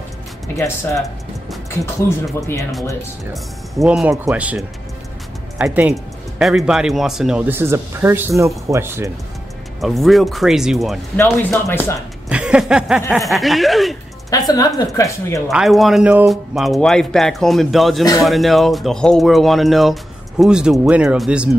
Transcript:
I guess, conclusion of what the animal is. Yeah. One more question. I think everybody wants to know. This is a personal question, a real crazy one. No, he's not my son. That's another question we get a lot. I want to know, my wife back home in Belgium want to know, the whole world want to know, who's the winner of this